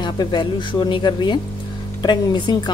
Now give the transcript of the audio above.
यहाँ पे value show नहीं कर रही है, ट्रैक मिसिंग।